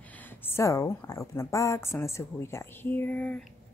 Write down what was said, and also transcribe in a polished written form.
So I open the box and let's see what we got here.